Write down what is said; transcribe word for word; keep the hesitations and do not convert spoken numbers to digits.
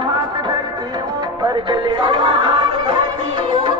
हाथ धरती ऊपर चले।